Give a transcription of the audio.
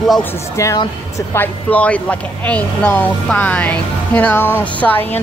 Los is down to fight Floyd like it ain't no thing. You know what I'm saying?